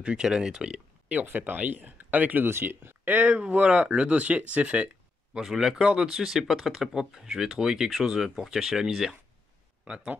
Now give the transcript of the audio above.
Plus qu'à la nettoyer. Et on refait pareil avec le dossier. Et voilà, le dossier c'est fait. Bon, je vous l'accorde, au-dessus c'est pas très très propre. Je vais trouver quelque chose pour cacher la misère. Maintenant,